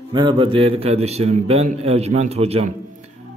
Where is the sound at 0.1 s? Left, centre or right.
Centre.